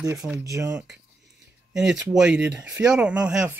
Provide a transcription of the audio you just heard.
Definitely junk. And it's weighted. If y'all don't know how